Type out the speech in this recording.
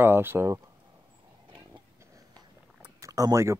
So I might go.